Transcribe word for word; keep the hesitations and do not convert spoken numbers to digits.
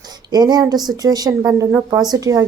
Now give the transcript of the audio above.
ಏನೇ ಒಂದು ಸಿಚುವೇಶನ್ ಬಂದ್ರೂ ಪಾಸಿಟಿವ್ ಆಗಿ.